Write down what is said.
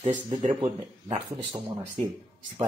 Δεν ντρέπονται να έρθουν στο μοναστήρι, στην